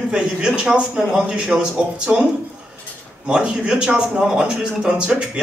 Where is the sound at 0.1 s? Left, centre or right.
Centre.